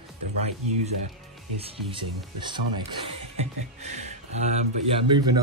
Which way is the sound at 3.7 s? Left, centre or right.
Centre.